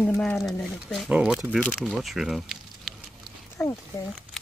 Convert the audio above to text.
The mail a little bit. Oh, what a beautiful watch you have. Thank you.